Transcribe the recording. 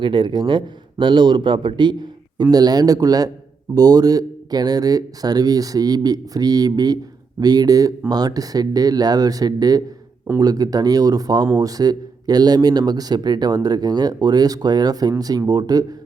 கிட்டே இருக்குங்க. நல்ல ஒரு ப்ராப்பர்ட்டி. இந்த லேண்டுக்குள்ளே போரு, கிணறு, service, EB, free EB, வீடு, மாட்டு shed, labour shed, உங்களுக்கு தனியாக ஒரு ஃபார்ம் ஹவுஸு எல்லாமே நமக்கு செப்பரேட்டாக வந்திருக்குங்க. ஒரே ஸ்கொயராக ஃபென்சிங் போட்டு.